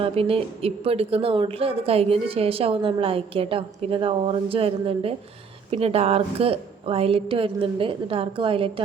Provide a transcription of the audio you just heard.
പിന്നെ ഇപ്പോൾ എടുക്കുന്ന ഓർഡർ അത് കഴിഞ്ഞതിന് ശേഷമാവും നമ്മൾ അയക്കുക കേട്ടോ. പിന്നെ അത് ഓറഞ്ച് വരുന്നുണ്ട്, പിന്നെ ഡാർക്ക് വയലറ്റ് വരുന്നുണ്ട്. ഇത് ഡാർക്ക് വയലറ്റ്.